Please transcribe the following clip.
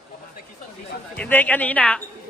Hindi, kanina.